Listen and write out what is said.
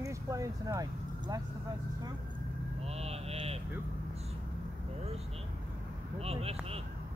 Who's playing tonight? Leicester versus who? Oh, who? Spurs, no? Oh, West Ham.